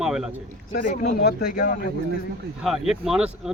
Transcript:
આવેલા છે. સર, એકનું મોત થઈ ગયું. હા, એક માણસ.